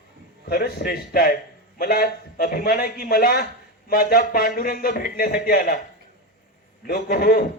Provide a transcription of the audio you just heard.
खरंच श्रेष्ठ आहे. मला आज अभिमान आहे की मला माझा पांडुरंग भेटण्यासाठी आला. लोक हो.